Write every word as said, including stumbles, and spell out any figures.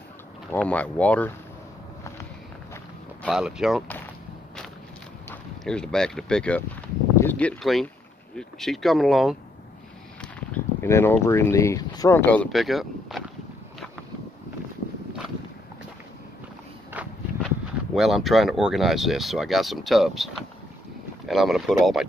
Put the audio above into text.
All my water, a pile of junk. Here's the back of the pickup. It's getting clean. She's coming along. And then over in the front of the pickup, well, I'm trying to organize this, so I got some tubs, and I'm gonna put all my